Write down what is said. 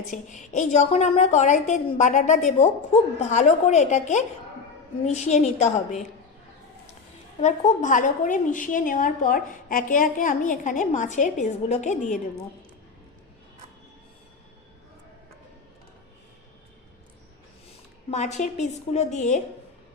এই যখন আমরা কড়াইতে বাটাটা দেব, খুব ভালো করে এটাকে মিশিয়ে নিতে হবে। এবার খুব ভালো করে মিশিয়ে নেওয়ার পর একে একে আমি এখানে মাছের পিসগুলোকে দিয়ে দেব। মাছের পিসগুলো দিয়ে।